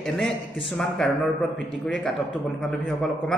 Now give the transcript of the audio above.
এনে কিছুমান কাৰণৰ ওপৰত ভিত্তি কৰি কাট অফটো বন্ধু বান্ধৱীসকল অকণমান।